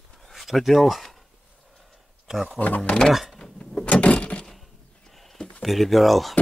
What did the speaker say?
Что делал? Так, он у меня перебирал.